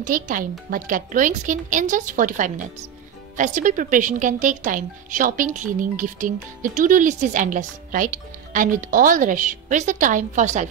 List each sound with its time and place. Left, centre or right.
0.0 s speech: right